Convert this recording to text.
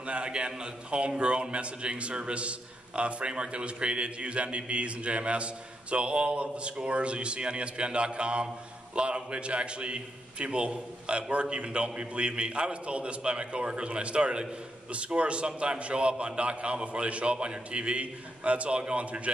That, again, a homegrown messaging service framework that was created to use MDBs and JMS. So all of the scores that you see on ESPN.com, a lot of which actually people at work even don't believe me. I was told this by my coworkers when I started. Like, the scores sometimes show up on .com before they show up on your TV. That's all going through